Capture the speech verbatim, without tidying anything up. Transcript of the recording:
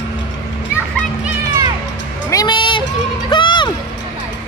Nog een keer! Mimi, kom!